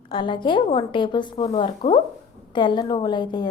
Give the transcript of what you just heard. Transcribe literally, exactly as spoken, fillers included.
అలాగే one table spoon వరకు తెల్ల నువ్వులు అయితే.